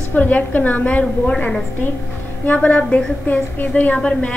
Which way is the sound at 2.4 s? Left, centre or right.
Left.